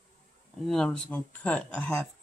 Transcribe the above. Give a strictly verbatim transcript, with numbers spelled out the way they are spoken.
And then I'm just gonna cut a half.